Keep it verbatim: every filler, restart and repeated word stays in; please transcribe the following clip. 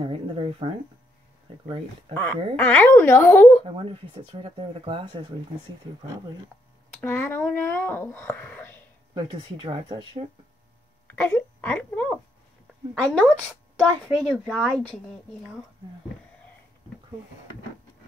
Right in the very front? Like right up I, here? I don't know. I wonder if he sits right up there with the glasses where you can see through, probably. I don't know. Like, does he drive that ship? I think, I don't know. I know it's Darth Vader rides in it, you know. Yeah. Cool.